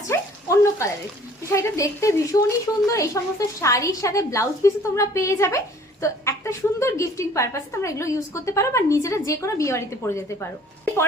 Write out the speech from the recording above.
অন্য কালারের। তো শাড়িটা দেখতে ভীষণই সুন্দর। এই সমস্ত শাড়ির সাথে ব্লাউজ পিসও তোমরা পেয়ে যাবে। তো একটা সুন্দর গিফটিং পারপাসে তোমরা এগুলো ইউজ করতে পারো বা নিজেরা যে কোনো বিয়ে বাড়িতে পরে যেতে পারো।